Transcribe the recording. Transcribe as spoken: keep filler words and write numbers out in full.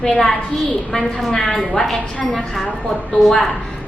เวลาที่มันทำงานหรือว่า action นะคะหดตัว